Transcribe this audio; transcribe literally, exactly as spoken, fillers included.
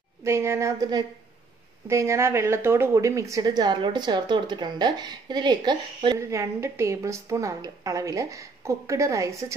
ദേ ഞാനതിന് ദേ ഞാൻ ആ വെള്ളത്തോടു കൂടി മിക്സിയുടെ ജാറിലോട്ട് ചേർത്ത് കൊടുത്തിട്ടുണ്ട്. ഇതിലേക്ക് ഒരു രണ്ട് ടേബിൾ സ്പൂൺ അളവിൽ കുക്ക്ഡ് റൈസ്.